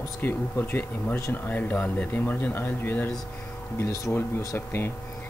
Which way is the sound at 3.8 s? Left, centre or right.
Left.